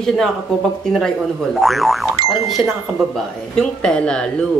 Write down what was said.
Hindi siya nakakatuwa pag tinry on haul ko. Parang hindi siya nakakababae. Yung tela, look.